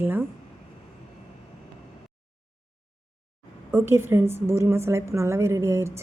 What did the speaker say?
Okay friends, puri masala இப்போ நல்லாவே ready ஆயிடுச்சு.